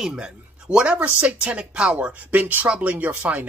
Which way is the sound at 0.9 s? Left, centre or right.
Right.